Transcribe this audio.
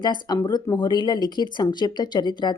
अमृत मोहरील लिखित संक्षिप्त चरित्रात्मक.